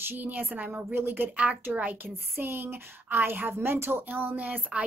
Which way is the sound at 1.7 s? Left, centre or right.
Right.